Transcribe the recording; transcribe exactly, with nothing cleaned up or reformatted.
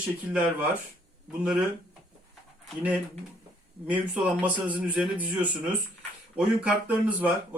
Şekiller var. Bunları yine mevcut olan masanızın üzerine diziyorsunuz. Oyun kartlarınız var.